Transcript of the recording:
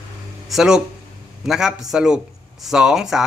สรุปนะครับสรุป 2 3